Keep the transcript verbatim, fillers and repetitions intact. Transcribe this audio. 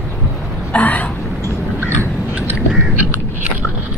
啊。